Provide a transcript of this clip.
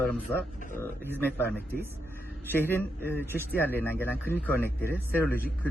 Hizmet vermekteyiz. Şehrin çeşitli yerlerinden gelen klinik örnekleri serolojik,